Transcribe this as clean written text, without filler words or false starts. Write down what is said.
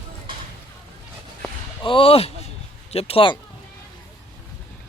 โอ้ย เจ็บท้อง